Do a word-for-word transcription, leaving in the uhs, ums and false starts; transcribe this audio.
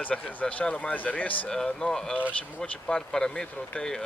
Za, za šalo, malo zares. No, še mogoče par parametrov tej.